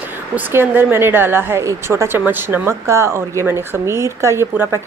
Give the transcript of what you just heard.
उसके अंदर मैंने डाला है एक छोटा चम्मच नमक का और ये मैंने खमीर का ये पूरा पैकेट।